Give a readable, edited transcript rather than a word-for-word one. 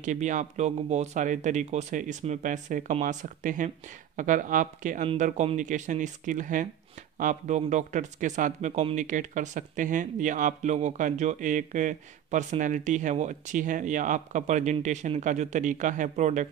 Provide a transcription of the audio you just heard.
के भी आप लोग बहुत सारे तरीक़ों से इसमें पैसे कमा सकते हैं। अगर आपके अंदर कम्युनिकेशन स्किल है, आप लोग डॉक्टर्स के साथ में कम्युनिकेट कर सकते हैं, या आप लोगों का जो एक पर्सनैलिटी है वो अच्छी है, या आपका प्रेजेंटेशन का जो तरीका है प्रोडक्ट।